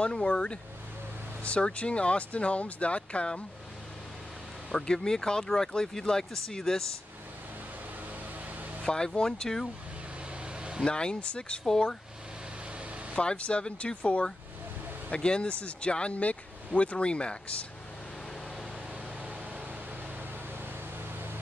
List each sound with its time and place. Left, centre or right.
0.0 s speech: left
4.6 s speech: centre
8.8 s speech: centre
10.4 s vehicle: right
10.9 s speech: left
11.6 s speech: centre
13.1 s speech: left